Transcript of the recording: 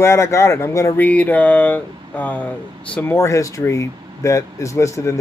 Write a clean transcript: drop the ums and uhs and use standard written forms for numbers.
Glad I got it. I'm going to read some more history that is listed in